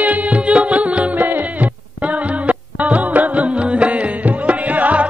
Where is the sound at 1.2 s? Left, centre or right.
Right.